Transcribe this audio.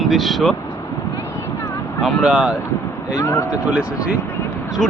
দৃশ্য। আমরা এই মুহূর্তে চলে এসেছি।